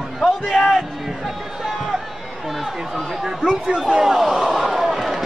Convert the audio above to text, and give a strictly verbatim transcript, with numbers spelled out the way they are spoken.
Hold the edge! Corners in from Ginger. Bloomfield's there!